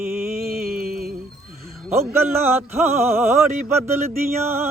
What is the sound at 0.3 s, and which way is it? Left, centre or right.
Music, right.